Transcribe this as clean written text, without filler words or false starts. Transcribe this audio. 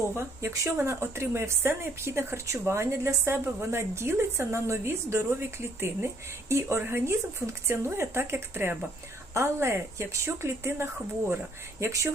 Якщо вона отримує все необхідне харчування для себе, вона ділиться на нові здорові клітини, і організм функціонує так, як треба. Але якщо клітина хвора, якщо